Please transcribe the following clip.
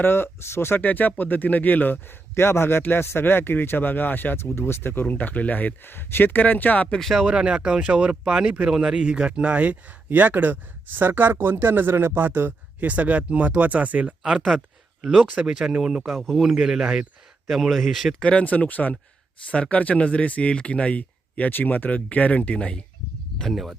सोसाट्याच्या पद्धतीनं गेलं, त्या भागातल्या सगळ्या केळीच्या बागा अशाच उद्ध्वस्त करून टाकलेल्या आहेत. शेतकऱ्यांच्या अपेक्षावर आणि आकांक्षावर पाणी फिरवणारी ही घटना आहे. याकडं सरकार कोणत्या नजरेनं पाहतं हे सगळ्यात महत्त्वाचं असेल. अर्थात लोकसभेच्या निवडणुका होऊन गेलेल्या आहेत, त्यामुळं हे शेतकऱ्यांचं नुकसान सरकारच्या नजरेस येईल की नाही याची मात्र गॅरंटी नाही. धन्यवाद.